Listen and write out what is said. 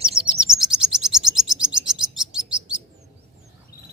(no speech)